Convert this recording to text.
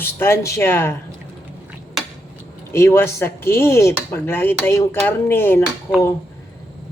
Sustansya. Iwas sakit. Pag lagi tayong karne, nako.